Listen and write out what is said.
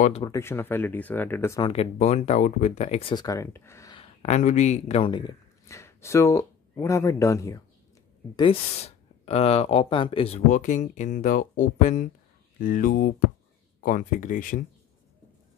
For the protection of LED so that it does not get burnt out with the excess current, and we'll be grounding it. So what have I done here? This op-amp is working in the open loop configuration.